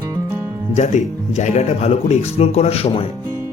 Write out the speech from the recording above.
যাতে জায়গাটা ভালো করে এক্সপ্লোর করার সময়।